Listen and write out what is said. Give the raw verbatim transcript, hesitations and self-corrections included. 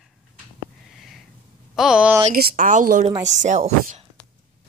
Oh, I guess I'll load it myself.